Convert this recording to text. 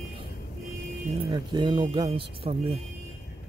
Miren, aquí hay unos gansos también.